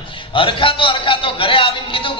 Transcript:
હરખાતો હરખાતો ઘરે આવીને કીધું.